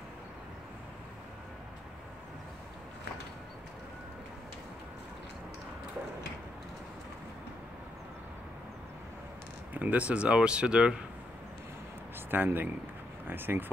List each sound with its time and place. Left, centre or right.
9.8 s speech: right
12.3 s speech: right